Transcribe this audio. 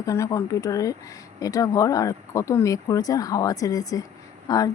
এখানে কম্পিউটারের এটা ঘর, আর কত মেঘ করেছে আর হাওয়া ছেড়েছে। আর।